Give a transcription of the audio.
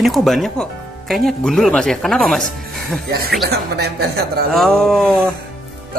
Ini kok bannya kok kayaknya gundul, Mas, ya? Kenapa, Mas? Ya karena menempelnya terlalu. Oh.